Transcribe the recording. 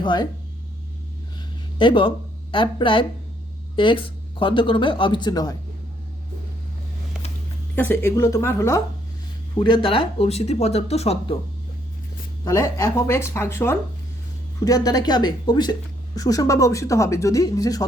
হয় এবং F prime x খণ্ডক্রমে অবিচ্ছিন্ন হয়। ঠিক আছে? এগুলো তোমার হলো ফুরিয়ার দ্বারা অভিসৃতি পর্যাপ্ত শর্ত। তাহলে F of x function Fourier দ্বারা কী হবে? সুষমভাবে অভিসৃত হবে যদি নিচের।